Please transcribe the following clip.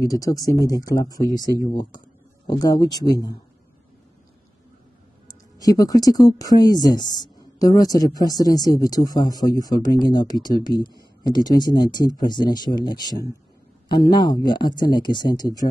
You dey talk say make dem clap for you, say you work. Oga, which way now? Hypocritical praises. The road to the presidency will be too far for you for bringing up Peter Obi in the 2019 presidential election. And now you are acting like a saint to.